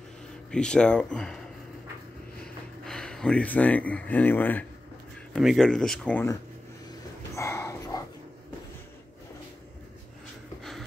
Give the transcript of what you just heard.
Peace out. What do you think? Anyway, let me go to this corner. Oh, fuck.